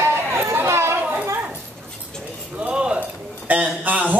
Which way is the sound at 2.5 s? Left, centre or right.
Right.